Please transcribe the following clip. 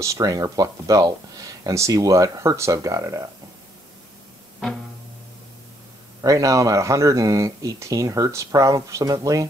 String or pluck the belt and see what hertz I've got it at. Right now I'm at 118 hertz approximately.